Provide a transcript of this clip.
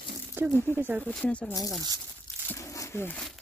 저분 비계 잘 고치는 사람 아이가? 예.